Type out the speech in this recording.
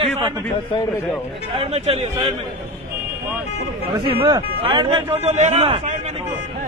Side में जाओ, side में चलिए, साइड में, साइड में जो जो ले रहा है साइड में निकलो।